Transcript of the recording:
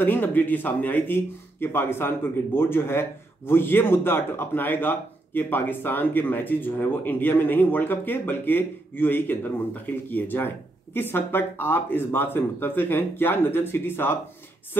तरीन अपडेट ये सामने आई थी कि पाकिस्तान क्रिकेट बोर्ड जो है वो ये मुद्दा अपनाएगा कि पाकिस्तान के मैचेस जो हैं वो इंडिया में नहीं वर्ल्ड कप के, बल्कि यूएई के अंदर मुंतकिल किए जाएं। किस हद तक आप इस बात से मुत्तफिक हैं? क्या नजम सेठी साहब?